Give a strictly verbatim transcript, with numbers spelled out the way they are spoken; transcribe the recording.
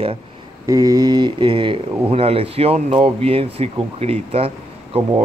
Y eh, una lesión no bien circunscrita, como.